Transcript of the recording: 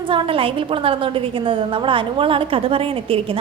Sound ലൈവിൽ ഇപ്പോൾ നടന്നുകൊണ്ടിരിക്കുന്നത്. നമ്മുടെ അനുമോളാണ് കഥ പറയാൻ എത്തിയിരിക്കുന്നത്.